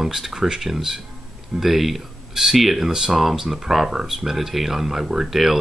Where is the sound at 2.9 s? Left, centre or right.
Right.